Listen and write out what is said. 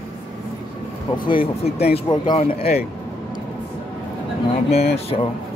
Hopefully things work out in the A. You know what I mean? So.